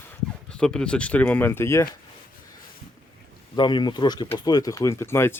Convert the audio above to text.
154 моменти є. Дам йому трошки постояти, хвилин 15.